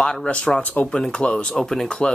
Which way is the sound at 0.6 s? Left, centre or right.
Left.